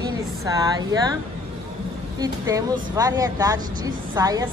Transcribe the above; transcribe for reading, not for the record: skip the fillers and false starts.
Mini saia. E temos variedade de saias.